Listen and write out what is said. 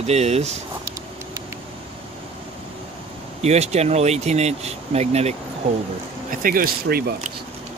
It is U.S. General 18-inch magnetic holder. I think it was $3.